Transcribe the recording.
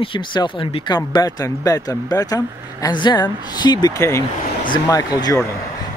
Himself and become better and better and better, and then he became the Michael Jordan.